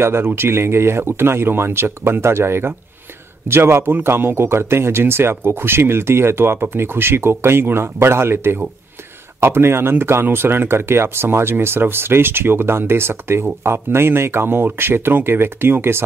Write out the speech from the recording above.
ज़्यादा रुचि लेंगे, यह उतना ही रोमांचक बनता जाएगा। जब आप उन कामों को करते हैं जिनसे आपको खुशी मिलती है तो आप अपनी खुशी को कई गुना बढ़ा लेते हो। अपने आनंद का अनुसरण करके आप समाज में सर्वश्रेष्ठ योगदान दे सकते हो। आप नए नए कामों और क्षेत्रों के व्यक्तियों के साथ।